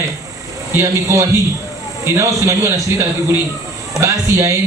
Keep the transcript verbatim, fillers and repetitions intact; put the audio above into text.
Ya mikoa hii inayosimamiwa na shirika la Kivulini basi yaende.